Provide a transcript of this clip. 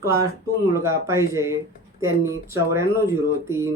Class 2 मुलगा पाहिजे त्यांनी 9403.